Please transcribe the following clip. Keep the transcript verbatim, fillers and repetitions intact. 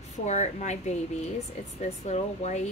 for my babies. It's this little white